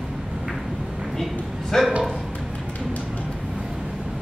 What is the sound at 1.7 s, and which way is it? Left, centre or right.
Speech, centre.